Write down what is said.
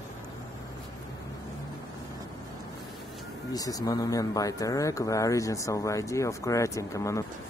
This is monument Baiterek, the origins of the idea of creating a monument.